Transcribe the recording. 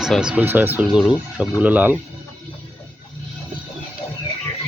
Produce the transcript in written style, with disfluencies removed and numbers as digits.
Choiceful choiceful গরু, সবগুলো লাল।